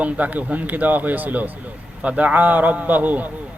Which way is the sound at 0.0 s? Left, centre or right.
Right.